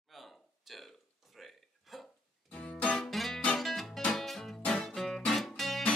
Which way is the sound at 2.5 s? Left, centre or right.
Left.